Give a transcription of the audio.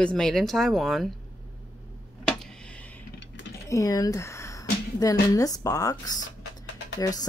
Is made in Taiwan. And then in this box, there's